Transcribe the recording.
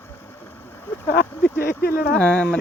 അത് ചെയ്തില്ലടാ.